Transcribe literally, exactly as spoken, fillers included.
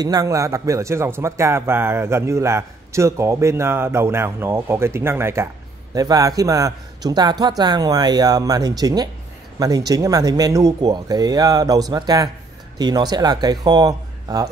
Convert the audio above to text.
Tính năng là đặc biệt ở trên dòng Smart Car và gần như là chưa có bên đầu nào nó có cái tính năng này cả. Đấy, và khi mà chúng ta thoát ra ngoài màn hình chính ấy, màn hình chính, cái màn hình menu của cái đầu Smart Car thì nó sẽ là cái kho uh,